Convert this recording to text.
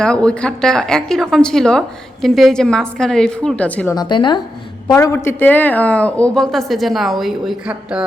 ওই খাটটা একই রকম ছিল, কিন্তু এই যে মাঝখানের এই ফুলটা ছিল না, তাই না? পরবর্তীতে ও বলতাছে যে না, ওই খাটটা।